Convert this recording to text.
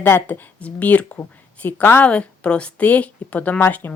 Знайдете збірку цікавих, простих і по-домашньому.